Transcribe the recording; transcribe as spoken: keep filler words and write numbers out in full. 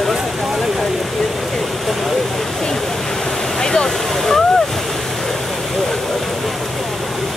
Sí, hay dos.